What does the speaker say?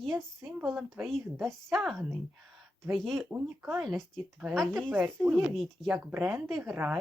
Є символом твоїх досягнень, твоєї унікальності, твоєї А тепер сили. Уявіть, як бренди грають.